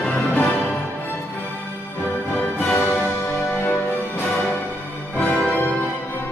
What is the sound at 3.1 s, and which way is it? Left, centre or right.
Music, left.